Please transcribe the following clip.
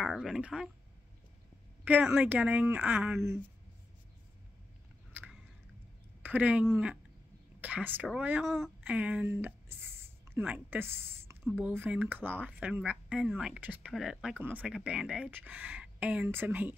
Of any kind. Apparently getting, putting castor oil and like this woven cloth and like just put it like almost like a bandage and some heat.